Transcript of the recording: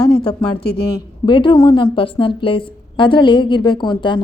ನಾನೇ ತಪ್ಪು ಮಾಡ್ತಿದ್ದೀನಿ. ಬೆಡ್ರೂಮು ನಮ್ಮ ಪರ್ಸ್ನಲ್ ಪ್ಲೇಸ್, ಅದರಲ್ಲಿ ಹೇಗಿರಬೇಕು ಅಂತ.